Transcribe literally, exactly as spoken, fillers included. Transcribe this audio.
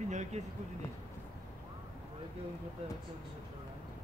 열 개씩 꾸준히. 열 개 움직였다, 열 개 움직였다.